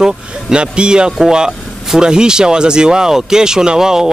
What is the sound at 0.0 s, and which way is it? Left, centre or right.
Speech, centre.